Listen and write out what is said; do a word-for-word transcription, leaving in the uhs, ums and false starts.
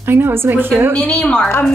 I know, isn't it cute? With A mini marker. A